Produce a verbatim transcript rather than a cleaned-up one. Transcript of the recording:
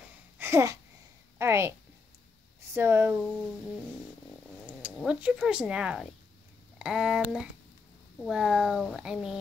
Alright. So, what's your personality? Um, well, I mean,